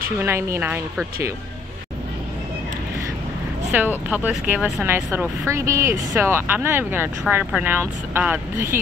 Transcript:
$2.99 for two. So Publix gave us a nice little freebie. So I'm not even gonna try to pronounce the